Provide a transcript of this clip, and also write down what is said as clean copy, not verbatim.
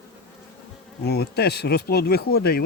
От, теж розплод виходить. І